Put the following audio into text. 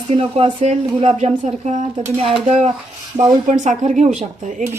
नको असेल गुलाबजामसारखा तर तुम्ही अर्धा बाऊल पण साखर घेऊ शकता. एक.